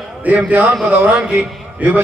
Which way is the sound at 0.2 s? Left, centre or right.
Right.